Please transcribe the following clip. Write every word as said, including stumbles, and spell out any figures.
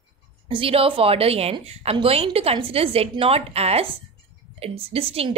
zero of order n. I'm going to consider z naught as distinct.